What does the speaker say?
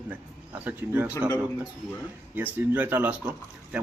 नाही, असं एन्जॉय असतो आपला. थंड सुरू आहे. येस, एन्जॉय चालू असतो.